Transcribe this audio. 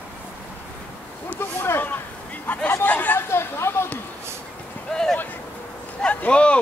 ყურს უყურე. ამოდი, ამოდი. გო!